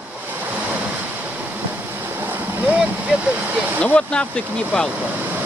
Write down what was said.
Ну вот где-то здесь. Ну вот нам тыкни палку.